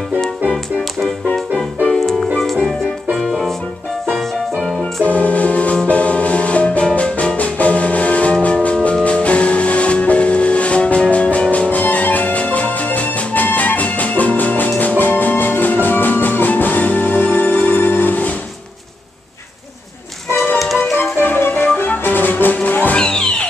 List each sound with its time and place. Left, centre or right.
1.9 s music: centre
5.0 s music: left
20.5 s music: centre
20.9 s music: left
22.9 s music: centre